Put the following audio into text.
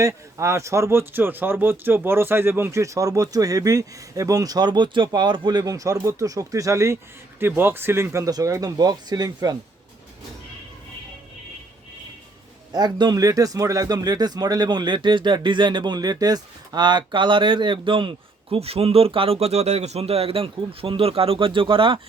আর সর্বোচ্চ সর্বোচ্চ বড় সাইজ এবং সর্বোচ্চ হেভি এবং সর্বোচ্চ পাওয়ারফুল এবং সর্বোচ্চ শক্তিশালী একটি box ceiling fan দর্শক, একদম box ceiling fan, একদম লেটেস্ট মডেল, একদম লেটেস্ট মডেল এবং লেটেস্ট ডিজাইন এবং লেটেস্ট কালারের, একদম খুব সুন্দর কারুকার্য করা, সুন্দর, একদম খুব সুন্দর কারুকার্য করা।